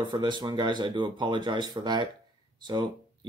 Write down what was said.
For this one, guys, I do apologize for that. So.